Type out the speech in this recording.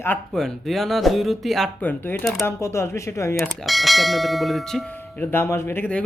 8 point, 2 আনা 2 রতি 8 point. তো এটার দাম কত আসবে সেটা আমি আজকে আপনাদেরকে বলে দিচ্ছি। এটার দাম আসবে, এটা কিন্তু।